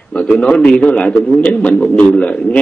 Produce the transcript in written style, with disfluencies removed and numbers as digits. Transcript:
Mà tôi nói đi nói lại, tôi muốn nhấn mạnh một điều là.